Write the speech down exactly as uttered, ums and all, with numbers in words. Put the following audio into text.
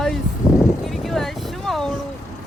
എനിക്ക് വിഷമാവണു.